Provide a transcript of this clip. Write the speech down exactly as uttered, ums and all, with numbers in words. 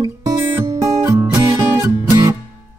(no speech)